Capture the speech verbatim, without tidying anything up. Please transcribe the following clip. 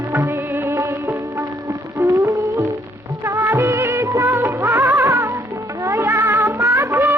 রে। তুমি কারে যাও ভাসায়া মাঝি।